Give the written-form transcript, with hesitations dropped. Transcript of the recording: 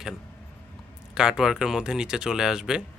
কাটওয়ার্কের মধ্যে নিচে চলে আসবে।